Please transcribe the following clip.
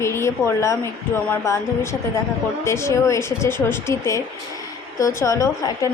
বেরিয়ে পড়লাম একটু আমার বান্ধবীর সাথে দেখা করতে, সেও এসেছে ষষ্ঠীতে। তো চলো একটা।